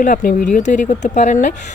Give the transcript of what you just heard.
আপনি ভিডিও তৈরি করতে পারেন নাই।